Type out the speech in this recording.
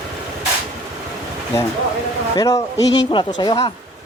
Yan. Pero hihingin ko na to sa'yo ha.